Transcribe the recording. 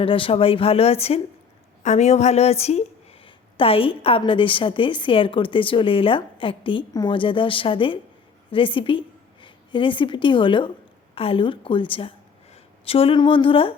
আপনারা সবাই ভালো আছেন, আমিও ভালো আছি। তাই আপনাদের সাথে শেয়ার করতে চলে এলাম একটি মজাদার স্বাদের রেসিপি। রেসিপিটি হলো আলুর কুলচা। চলুন বন্ধুরা,